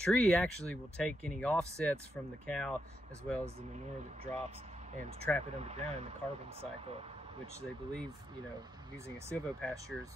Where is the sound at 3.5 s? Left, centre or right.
Right.